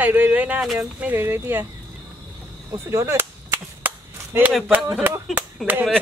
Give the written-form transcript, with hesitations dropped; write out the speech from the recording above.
เรื่อยๆนะเนี่ยไม่เรื่อยๆที่ โอ้สุดยอดเลย ไม่ปัด